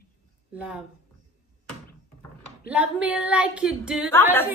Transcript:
Love. Love me like you do. Love.